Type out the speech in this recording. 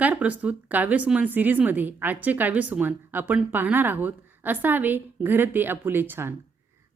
प्रस्तुत काव्यसुमन सिरीजमध्ये आजचे काव्यसुमन आपण पाहणार आहोत, असावे घर ते आपुले छान.